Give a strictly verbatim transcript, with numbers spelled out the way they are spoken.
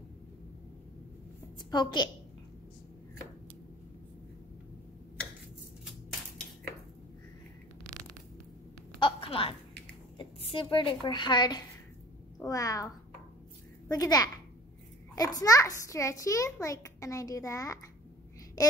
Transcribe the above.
Let's poke it. Oh, come on. It's super duper hard. Wow. Look at that. It's not stretchy, like, and I do that. It